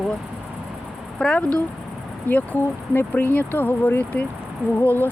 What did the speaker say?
Правду, яку не прийнято говорити вголос.